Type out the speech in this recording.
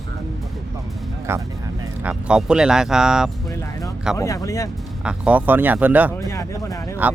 มันบ่ถูกต้อง ครับ สันนิษฐานได้ ครับ ขอบคุณหลายๆ ครับ ขอบคุณหลายๆ เนาะ ครับผม ขออนุญาตเพิ่นหรือยัง อ่ะ ขออนุญาตเพิ่นเด้อ ขออนุญาตเด้อหัวหน้าเด้อ